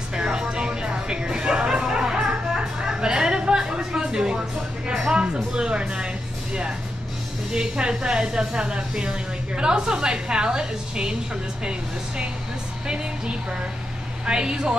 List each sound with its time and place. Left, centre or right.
0.1 s music: centre
5.2 s a woman's voice: right
7.5 s a woman's voice: right
12.8 s a woman's voice: right